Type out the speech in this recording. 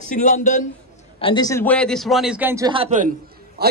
In London, and this is where this run is going to happen.